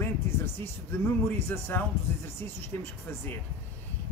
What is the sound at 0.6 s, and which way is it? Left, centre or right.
Speech, left.